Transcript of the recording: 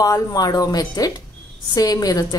Fall ಮಾಡೋ method same ಇರುತ್ತೆ.